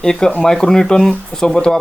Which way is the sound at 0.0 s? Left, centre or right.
Centre.